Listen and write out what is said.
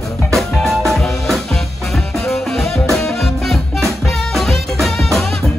(no speech)